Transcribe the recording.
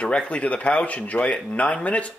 Directly to the pouch. Enjoy it in 9 minutes.